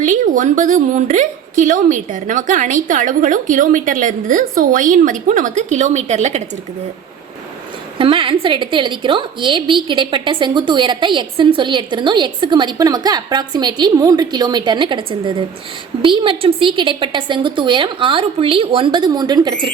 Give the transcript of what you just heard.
93 kilometre. நமக்கு அனைத்து அளவுகளும் கிலோமீட்டரில் இருந்தது. ஸோ ஒய்யின் மதிப்பும் நமக்கு கிலோமீட்டரில் கிடைச்சிருக்குது. நம்ம ஆன்சர் எடுத்து எழுதிக்கிறோம். ஏபி கிடைப்பட்ட செங்குத்து உயரத்தை எக்ஸ்ன்னு சொல்லி எடுத்திருந்தோம். எக்ஸுக்கு மதிப்பு நமக்கு அப்ராக்சிமேட்லி 3 கிலோமீட்டர்னு கிடைச்சிருந்தது. பி மற்றும் சி கிடைப்பட்ட செங்குத்து உயரம் 6.93ன்னு கிடைச்சிருக்கு.